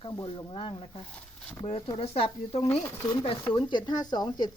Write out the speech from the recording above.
ข้างบนลงล่างนะคะ เบอร์โทรศัพท์อยู่ตรงนี้ 080752